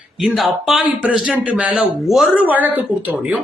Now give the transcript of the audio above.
இந்த அப்பாவி பிரசிடென்ட் மேல ஒரு வழக்கு கொடுத்தோனையும்.